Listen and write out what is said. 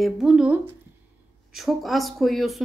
Bunu çok az koyuyorsunuz.